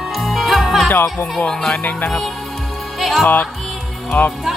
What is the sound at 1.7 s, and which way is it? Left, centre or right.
Music, left.